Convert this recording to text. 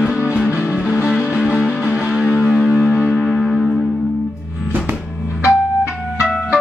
(no speech)